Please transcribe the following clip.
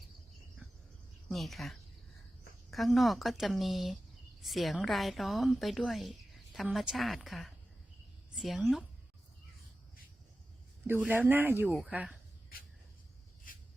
นี่ค่ะ ข้างนอกก็จะมีเสียงรายล้อมไปด้วยธรรมชาติค่ะ เสียงนก ดูแล้วน่าอยู่ค่ะ